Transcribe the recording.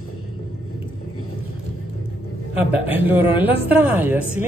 Vabbè, loro nella sdraia, si.